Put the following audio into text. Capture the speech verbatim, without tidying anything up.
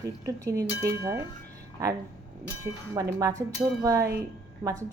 একটু চিনি দিতেই হয়। আর মানে মাছের ঝোল বা এই মাছের।